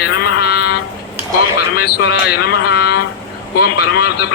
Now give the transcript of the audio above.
నమః. ఓం పరమేశ్వరాయ నమః. ఓం పరమార్థ.